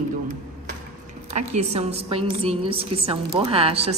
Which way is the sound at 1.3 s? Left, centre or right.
Centre.